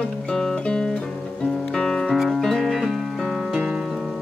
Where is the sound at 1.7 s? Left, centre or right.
Centre.